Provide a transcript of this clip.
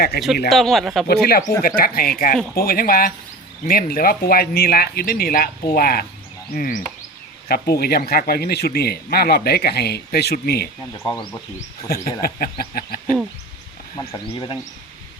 กกัน ชุด นี่แล้ว ต้องวัดละค่ะปู งวดที่แล้วปูกระจัดให้กะปูกันยังว่าเน้นหรือว่าปูว่านี่ละอยู่ในนี่ละปูว่า ครับปูก็ย้ำคักไว้อยู่ในชุดนี้ มารอบใดก็ให้ได้ชุดนี้ นั่นจะคอกันบ่ถือบ่ถือได้ล่ะ มันแบบนี้ไปตั้ง